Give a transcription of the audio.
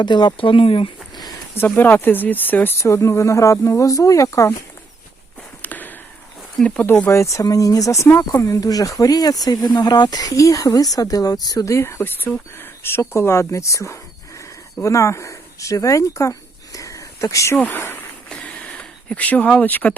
Планую забирати звідси ось цю одну виноградну лозу, яка не подобається мені ні за смаком, він дуже хворіє, цей виноград. І висадила от сюди ось цю шоколадницю. Вона живенька, так що, якщо галочка